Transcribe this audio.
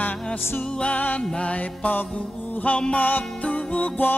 Asu anai på'go hao måtto.